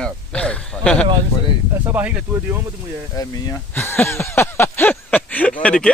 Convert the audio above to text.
Essa barriga é tua de homem ou de mulher? É minha. É de quê?